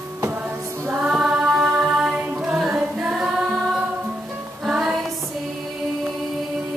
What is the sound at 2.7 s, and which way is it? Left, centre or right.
Singing, centre.